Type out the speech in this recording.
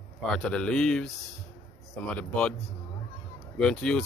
Part of the leaves, some of the buds. I'm going to use